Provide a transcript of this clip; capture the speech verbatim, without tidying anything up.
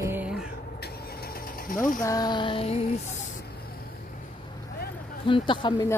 Hello guys. Punta kami.